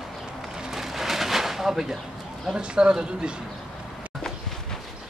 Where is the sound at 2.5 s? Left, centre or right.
Right.